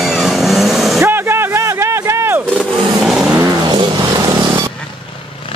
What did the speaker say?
Go, go, go, go, go!